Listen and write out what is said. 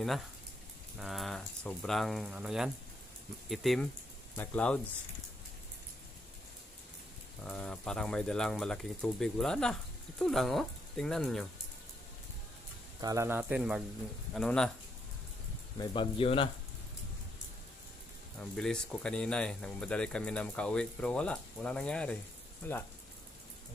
Na sobrang ano yan, itim na clouds. Parang may dalang malaking tubig. Wala na. Ito lang oh. Tingnan nyo. Kala natin mag ano na, may bagyo na. Ang bilis ko kanina eh. Nagmadali kami na makauwi pero wala. Wala nangyari. Wala.